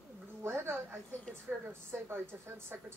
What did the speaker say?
Led, I think it's fair to say, by Defense Secretary.